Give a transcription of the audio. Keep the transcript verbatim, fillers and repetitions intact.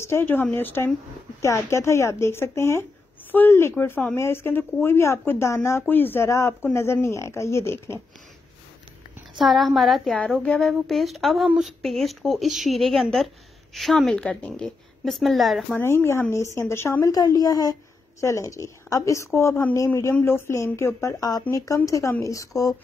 है जो हमने उस टाइम तैयार किया था, ये आप देख सकते हैं full liquid form है। इसके अंदर कोई भी आपको दाना, कोई ज़रा आपको नज़र नहीं आएगा। ये देख लें, सारा हमारा तैयार हो गया है वो पेस्ट। अब हम उस पेस्ट को इस शीरे के अंदर शामिल कर देंगे। बिस्मिल्लाहिर्रहमानिर्रहीम। ये हमने इसके अंदर शामिल कर लिया है। चलें जी, अब इसको अब हमने medium low flame के ऊपर आपने कम से कम इसको।